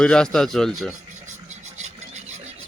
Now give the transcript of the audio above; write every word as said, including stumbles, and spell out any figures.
ওই রাস্তা চলছে।